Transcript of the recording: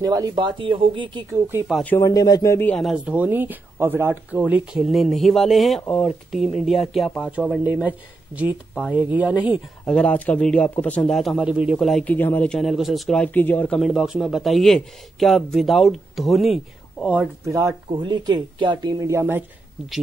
वाली बात यह होगी कि क्योंकि पांचवें one day match में भी MS Dhoni और विराट कोहली खेलने नहीं वाले हैं और टीम इंडिया क्या पांचवा one day match जीत पाएगी या नहीं। अगर आज का वीडियो आपको पसंद आया तो हमारे वीडियो को लाइक कीजिए, हमारे चैनल को सब्सक्राइब कीजिए और कमेंट बॉक्स में बताइए क्या विदाउट धोनी और विराट कोहली के क्या team India match जीत।